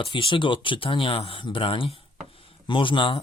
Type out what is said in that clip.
Łatwiejszego odczytania brań można